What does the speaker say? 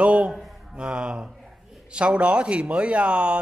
Lô. Sau đó thì mới.